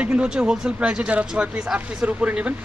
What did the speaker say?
কিন্তু হচ্ছে হোলসেল প্রাইসে যারা 6 পিস 8 পিসের উপরে নেবেন।